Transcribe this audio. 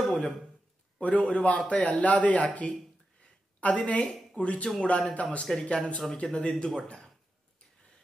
പോലും ഒരു വാർത്തയല്ലാതെയാക്കി അതിനെ കുഴിച്ചു മൂടാനും തമസ്കരിക്കാനും ശ്രമിക്കുന്നത് എന്തുകൊണ്ടാണ്?